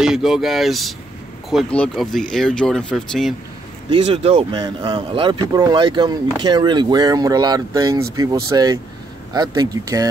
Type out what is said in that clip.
There you go, guys. Quick look of the Air Jordan 15. These are dope, man. A lot of people don't like them. You can't really wear them with a lot of things, people say. I think you can.